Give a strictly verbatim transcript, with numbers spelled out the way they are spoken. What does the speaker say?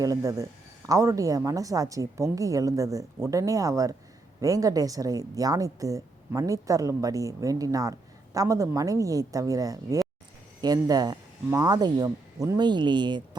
எழுந்தது. அவருடைய மனசாட்சி பொங்கி எழுந்தது. உடனே அவர் வேங்கடேசரை தியானித்து மன்னித்தருளும்படி வேண்டினார். தமது மனைவியைத் தவிர வேறு எந்த மாதையும் உண்மையிலேயே.